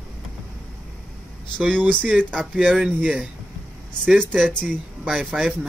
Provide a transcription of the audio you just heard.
So you will see it appearing here, 630 by 590.